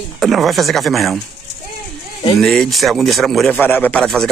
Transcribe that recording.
Não vai fazer café mais não. Neide, se algum dia você morrer, vai parar de fazer.